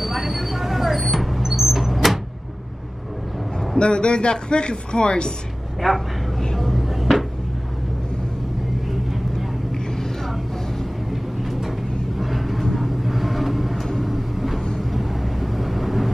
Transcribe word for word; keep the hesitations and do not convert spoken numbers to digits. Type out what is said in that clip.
They're, they're that quick, of course. Yep.